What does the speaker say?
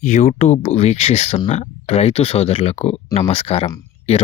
YouTube వీక్షిస్తున్న రైతు సోదరులకు నమస్కారం.